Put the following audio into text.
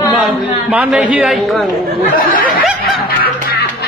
Mane hi ai.